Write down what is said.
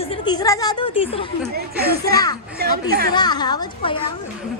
तिसरा जादू, तिसरा, दुसरा, हा, तिसरा हा बस पहिला.